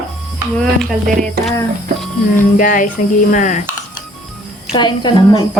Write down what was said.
Yun, kaldereta. Guys, nagimas. Kain ka na.